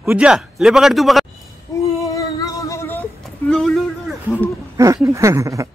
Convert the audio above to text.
कूद जा, ले पकड़, तू पकड़।